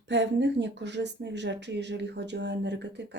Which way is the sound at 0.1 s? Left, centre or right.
Right.